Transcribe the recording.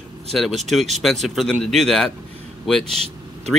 Said it was too expensive for them to do that, which